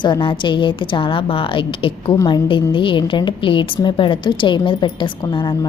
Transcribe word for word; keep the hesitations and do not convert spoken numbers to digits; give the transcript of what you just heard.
So నా చెయ్యి అయితే చాలా బాగా ఎక్కువ మండింది. ఏంటంటే ప్లేట్స్ మీద పెడుతూ చెయ్యి మీద పెట్టేసుకున్నాను అనమాట.